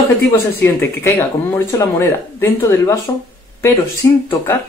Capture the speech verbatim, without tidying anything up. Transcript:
El objetivo es el siguiente, que caiga, como hemos dicho, la moneda dentro del vaso, pero sin tocar.